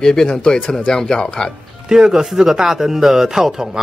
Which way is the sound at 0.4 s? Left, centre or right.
Left.